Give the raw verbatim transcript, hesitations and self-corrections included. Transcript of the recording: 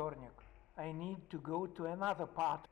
Вторник. I need to go to another part.